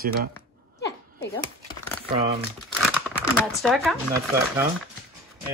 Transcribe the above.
See that? Yeah, there you go. From Nuts.com. Nuts.com.